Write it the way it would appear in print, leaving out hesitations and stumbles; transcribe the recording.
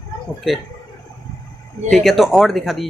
Okay ठीक है, तो और दिखा दीजिए।